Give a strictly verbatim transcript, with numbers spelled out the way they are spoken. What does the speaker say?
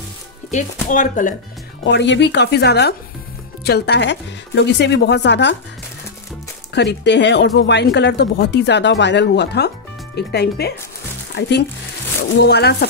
एक और कलर, और ये भी काफ़ी ज़्यादा चलता है, लोग इसे भी बहुत ज़्यादा खरीदते हैं। और वो वाइन कलर तो बहुत ही ज़्यादा वायरल हुआ था एक टाइम पे, I think वो वाला सब।